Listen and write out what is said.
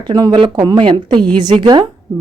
పెట్టడం వల్ల కొమ్మ ఎంత ఈజీగా